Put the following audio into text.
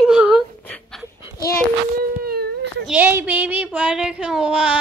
Walked. Yeah. Yay, baby brother can walk.